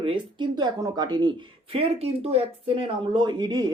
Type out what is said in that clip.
Race কিন্তু এখনো কাটেনি, ফের কিন্তু অ্যাকশনে নামলো ইডি।